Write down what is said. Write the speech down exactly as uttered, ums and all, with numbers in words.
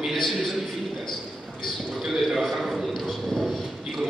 Combinaciones son infinitas, es cuestión de trabajar juntos. Y como